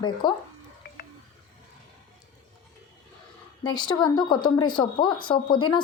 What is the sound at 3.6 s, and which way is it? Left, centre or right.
A woman's voice, centre.